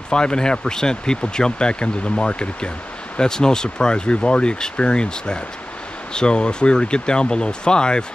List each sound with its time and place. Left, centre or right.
0.1 s speech: left